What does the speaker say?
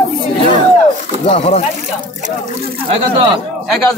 যা।